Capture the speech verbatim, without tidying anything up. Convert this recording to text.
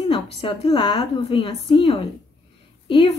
Não, pincel de lado, eu venho assim, olha, e